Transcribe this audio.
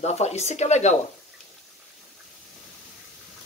Isso aqui é legal, ó.